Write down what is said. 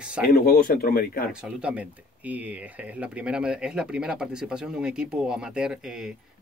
En los Juegos Centroamericanos. Absolutamente. Y es la primera participación de un equipo amateur.